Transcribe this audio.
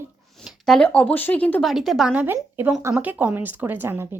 তাহলে অবশ্যই কিন্তু বাড়িতে বানাবেন এবং আমাকে কমেন্টস করে জানাবেন।